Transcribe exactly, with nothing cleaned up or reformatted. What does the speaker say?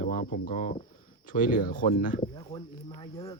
แต่ว่าผมก็ช่วยเหลือคนนะ เหลือคนอื่นมาเยอะ